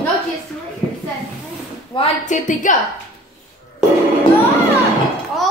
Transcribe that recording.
No, G, it's too late. You already said. 1, 2, 3, go.